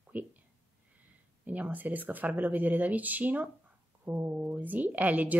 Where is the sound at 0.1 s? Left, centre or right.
Right.